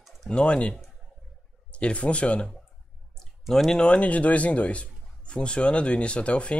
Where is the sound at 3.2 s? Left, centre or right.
Centre.